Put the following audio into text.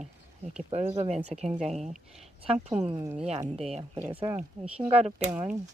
이렇게 뻘거면서 굉장히 상품이 안 돼요. 그래서 흰가루병은